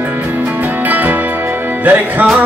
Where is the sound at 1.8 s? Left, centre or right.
Right.